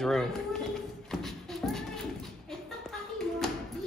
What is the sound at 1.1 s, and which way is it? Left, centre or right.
Music, centre.